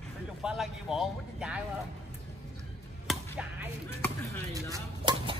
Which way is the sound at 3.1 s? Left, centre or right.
Centre.